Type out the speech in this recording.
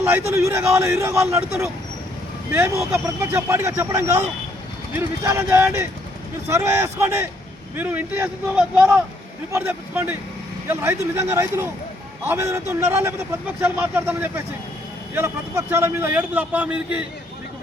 రైతులు యూరియా కావాలి, యూరియా కావాలని అడుగుతున్నారు. మేము ఒక ప్రతిపక్ష పార్టీగా చెప్పడం కాదు, మీరు విచారణ చేయండి, మీరు సర్వే చేసుకోండి, మీరు ఇంటెలిజెన్స్ ద్వారా రిపోర్ట్ తెప్పించుకోండి. ఇలా రైతులు నిజంగా రైతులు ఆవేదనతో ఉన్నారా లేకపోతే ప్రతిపక్షాలు మాట్లాడతారని చెప్పేసి ఇలా ప్రతిపక్షాల మీద ఏడుపు తప్ప మీకు.